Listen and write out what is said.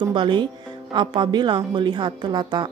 Kembali apabila melihat telata.